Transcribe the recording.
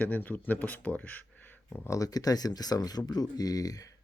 Тут не поспориш. О, але китайцям те саме зроблю і.